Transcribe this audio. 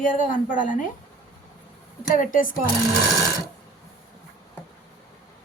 క్లియర్గా కనపడాలని ఇట్లా పెట్టేసుకోవాలండి.